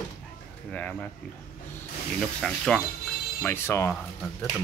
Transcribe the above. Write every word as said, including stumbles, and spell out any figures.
Giá bác inox sáng choang, may so rất là.